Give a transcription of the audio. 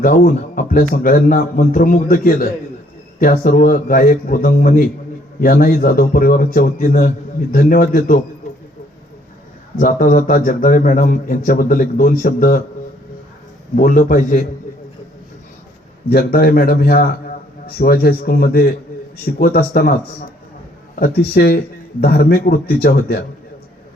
गाऊन आपल्या सगळ्यांना मंत्रमुग्ध केलं, त्या सर्व गायक मृदंगमणी यांनाही जाधव परिवाराच्या वतीनं मी धन्यवाद देतो. जाता जाता जगदाळे मॅडम यांच्याबद्दल एक दोन शब्द बोललं पाहिजे. जगदाळे मॅडम ह्या शिवाजी हायस्कूलमध्ये शिकवत असतानाच अतिशय धार्मिक वृत्तीच्या होत्या.